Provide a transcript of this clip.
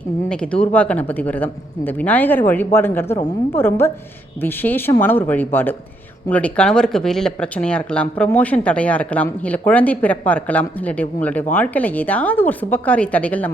இன்றைக்கி தூர்வா கணபதி விரதம். இந்த விநாயகர் வழிபாடுங்கிறது ரொம்ப ரொம்ப விசேஷமான ஒரு வழிபாடு. உங்களுடைய கணவருக்கு வேலையில் பிரச்சனையாக இருக்கலாம், ப்ரொமோஷன் தடையாக இருக்கலாம், இல்லை குழந்தை பிறப்பாக இருக்கலாம், இல்லை உங்களுடைய வாழ்க்கையில் ஏதாவது ஒரு சுபகாரிய தடைகள் நம்ம